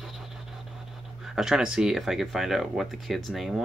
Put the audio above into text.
I was trying to see if I could find out what the kid's name